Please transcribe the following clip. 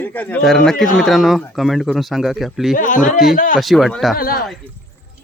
तर नक्कीच मित्रांनो, कमेंट करून सांगा की आपली मूर्ती कशी वाटता.